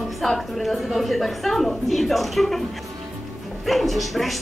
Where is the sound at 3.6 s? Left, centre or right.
Centre.